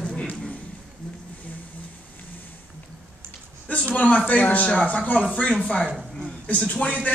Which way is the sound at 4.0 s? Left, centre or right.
Left.